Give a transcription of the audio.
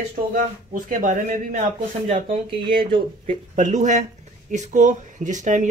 होगा उसके बारे में भी मैं आपको समझाता हूँ कि ये जो पल्लू है इसको जिस टाइम।